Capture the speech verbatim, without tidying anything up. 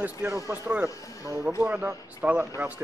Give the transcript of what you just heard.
Из первых построек нового города стала Графская.